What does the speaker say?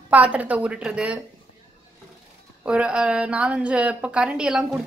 பாத்திரத்தை உருட்டுறது, ஒரு 4-5 இப்போ கரண்டியெல்லாம்.